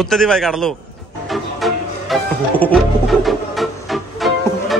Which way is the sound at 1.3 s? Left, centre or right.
Centre.